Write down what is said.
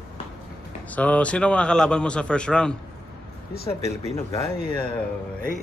So, sino mga kalaban mo sa first round? He's a Filipino guy.